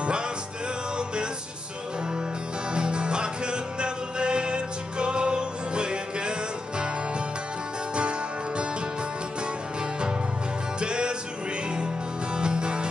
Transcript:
I still miss you so. I could never let you go away again. Desiree.